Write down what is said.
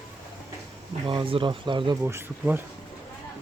Bazı raflarda boşluk var.